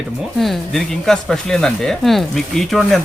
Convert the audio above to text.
దీనికి ఇంకా స్పెషల్ ఏంటంటే మీకు ఈ చూడండి.